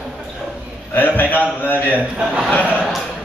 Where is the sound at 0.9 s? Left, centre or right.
Left.